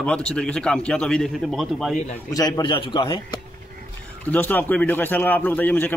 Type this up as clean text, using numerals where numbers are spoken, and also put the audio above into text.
बहुत अच्छे तरीके से काम किया। तो अभी देख सकते हैं बहुत ऊंचाई पर जा चुका है। तो दोस्तों आपको ये वीडियो कैसा लगा आप लोग बताइए मुझे।